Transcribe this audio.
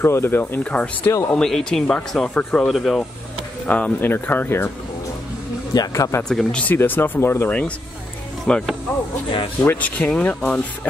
Cruella de Vil in car, still only 18 bucks now for Cruella de Vil in her car here. Yeah, cup hat's a good one. Did you see this, no, from Lord of the Rings? Look. Oh, okay. Witch King on...